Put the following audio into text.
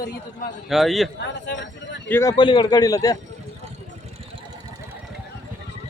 हा ये. ठीक आहे, पलीकड गाडीला त्या.